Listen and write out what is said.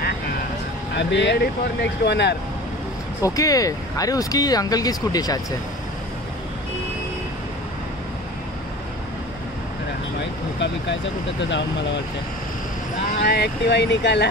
अभी Ready for next 1 hour. Okay, अरे उसकी अंकल की स्कूटी शायद से। अरे हा भाई, ठोका बिकायचा कुठं तर जाऊन मला वाटतंय. ॲक्टिवा ही निकाला.